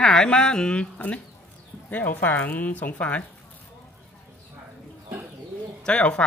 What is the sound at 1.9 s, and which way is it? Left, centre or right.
Speech, left.